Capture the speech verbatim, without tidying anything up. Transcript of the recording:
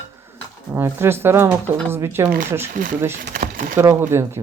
Ой, триста рамок то з збиттям лошачків, то десь півтора годинки.